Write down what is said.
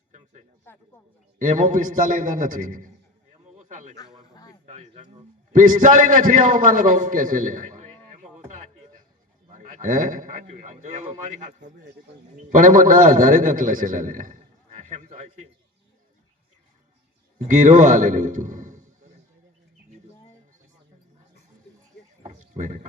એમાં 45,000 નથી. 45 નથી આવો મારા રોમ કે છે લે. હે, પણ એમાં 10,000 નથી લખેલા લે. ગીરો આલેલું હતું.